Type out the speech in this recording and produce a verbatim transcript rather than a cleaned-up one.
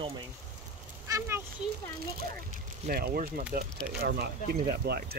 Filming. I my shoes on there. Now, where's my duct tape? Or my, give me that black tape.